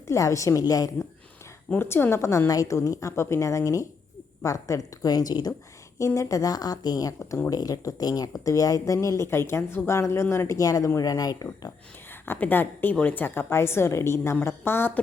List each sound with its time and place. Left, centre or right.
0.1 s a woman's voice: left
1.7 s a woman's voice: left
6.0 s speech: left
12.2 s a woman's voice: left